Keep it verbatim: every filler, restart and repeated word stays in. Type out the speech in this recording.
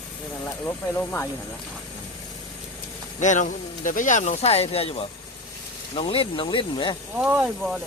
นี่นั่นละลบไปลบมาอยู่หั่นละ เนี่ยน้องเดี๋ยวไปยามน้องไส้เทื่ออยู่บ่ น้องลิ้นน้องลิ้นไหม โอ้ยบ่ได้